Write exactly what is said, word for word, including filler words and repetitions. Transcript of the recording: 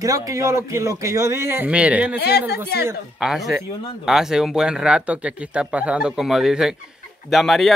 Creo que yo lo que, lo que yo dije. Mire, viene siendo algo cierto. Hace, no, si yo no ando. Hace un buen rato que aquí está pasando, como dicen, Damaría.